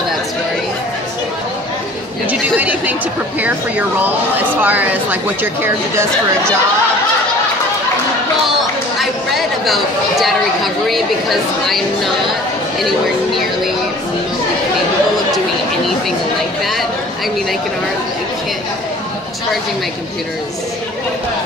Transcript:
That story. Did you do anything to prepare for your role as far as like what your character does for a job? Well, I read about data recovery because I'm not anywhere nearly remotely capable of doing anything like that. I mean, I can't, charging my computers.